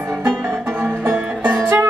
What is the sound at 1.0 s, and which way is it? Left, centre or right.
Music, right.